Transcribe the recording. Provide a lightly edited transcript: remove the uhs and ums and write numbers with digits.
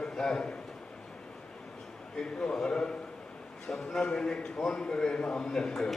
થાય એટલો હરખ સપનાબેને ફોન કર્યો એમાં અમને થયો.